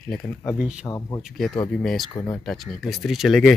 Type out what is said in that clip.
लेकिन अभी शाम हो चुकी है तो अभी मैं इसको ना टच नहीं। मिस्त्री चले गए।